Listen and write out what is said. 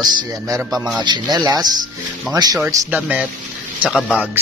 Yan, meron pa mga tsinelas, mga shorts, damit, tsaka bags.